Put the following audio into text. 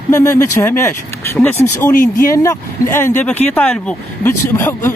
ما تفهمهاش. الناس المسؤولين ديالنا الآن دابا كيطالبوا.